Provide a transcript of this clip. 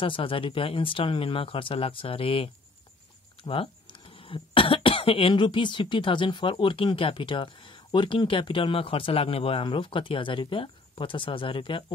50,000 रुपियाँ इन्स्टलमेन्टमा खर्च लाग्छ अरे भयो। And ₹50,000 for working capital. Working क्यापिटलमा खर्च लाग्ने भयो हाम्रो कति हजार रुपियाँ? 50,000 रुपियाँ।